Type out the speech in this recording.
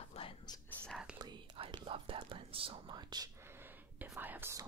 Lens, sadly, I love that lens so much. If I have so